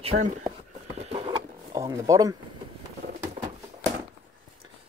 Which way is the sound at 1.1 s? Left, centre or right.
Right.